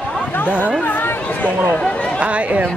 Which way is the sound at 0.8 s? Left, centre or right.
Left.